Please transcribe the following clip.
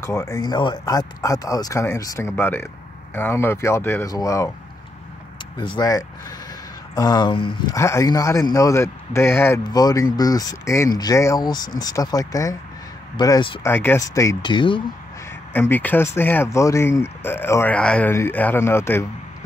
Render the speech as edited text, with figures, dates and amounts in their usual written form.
And you know what I thought was kind of interesting about it, and I don't know if y'all did as well, is that I didn't know that they had voting booths in jails and stuff like that. But as I guess they do. And because they have voting, or I don't know if they